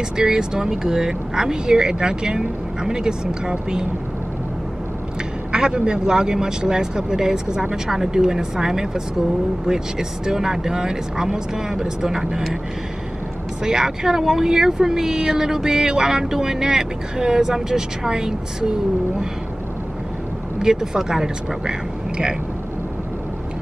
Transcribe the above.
Theory is doing me good. I'm here at Dunkin'. I'm gonna get some coffee. I haven't been vlogging much the last couple of days because I've been trying to do an assignment for school, which is still not done. It's almost done, but it's still not done. So y'all kind of won't hear from me a little bit while I'm doing that because I'm just trying to get the fuck out of this program, okay?